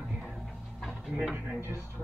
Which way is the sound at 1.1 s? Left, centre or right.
Right.